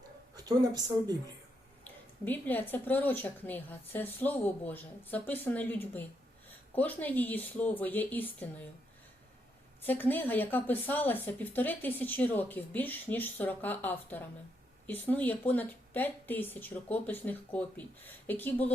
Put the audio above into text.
Хто написав Біблію? Біблія – це пророча книга, це Слово Боже, записане людьми. Кожне її слово є істиною. Це книга, яка писалася 1500 років більш ніж 40 авторами. Існує понад 5000 рукописних копій, які було